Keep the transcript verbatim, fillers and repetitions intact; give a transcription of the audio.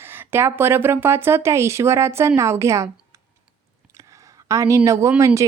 त्या परब्रह्माचं, त्या ईश्वराचं नाव घ्या. आणि नववं म्हणजे.